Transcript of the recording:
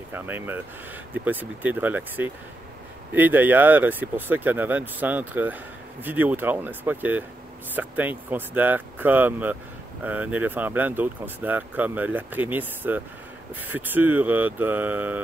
Il y a quand même des possibilités de relaxer. Et d'ailleurs, c'est pour ça qu'en avant du centre Vidéotron, n'est-ce pas, que certains considèrent comme un éléphant blanc, d'autres considèrent comme la prémisse future d'un